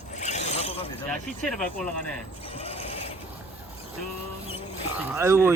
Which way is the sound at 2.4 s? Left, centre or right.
Centre.